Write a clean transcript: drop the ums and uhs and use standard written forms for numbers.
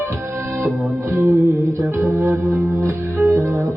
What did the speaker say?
ก่อนที่จะฟัน